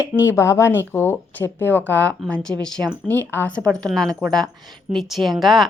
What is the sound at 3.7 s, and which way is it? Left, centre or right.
Speech, centre.